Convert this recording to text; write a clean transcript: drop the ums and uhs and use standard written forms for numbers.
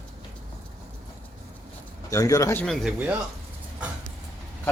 연결을 하시면 되고요.